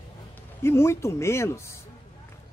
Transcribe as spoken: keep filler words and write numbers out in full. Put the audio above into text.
E muito menos.